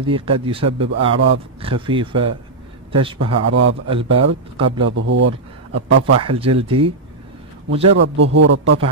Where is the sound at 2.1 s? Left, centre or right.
Right.